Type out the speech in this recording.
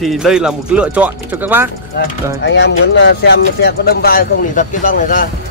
Thì đây là một lựa chọn cho các bác. Đây. Anh em muốn xem xe có đâm vai không thì giật cái răng này ra.